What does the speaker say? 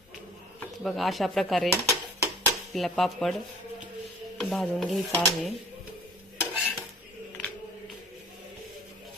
बघा, अशा प्रकारे आपला पापड भाजून घ्यायचा आहे.